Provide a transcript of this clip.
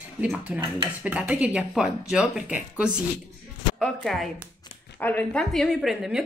Le mattonelle, aspettate che vi appoggio perché così. Ok, allora intanto io mi prendo il mio